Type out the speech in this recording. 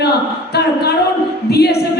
না। তার কারণ বিএসএফ।